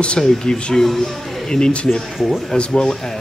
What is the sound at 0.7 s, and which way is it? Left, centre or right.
Speech, centre.